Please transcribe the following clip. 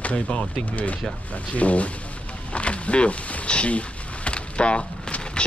可以帮我订阅一下，感谢。 5、6、7、8。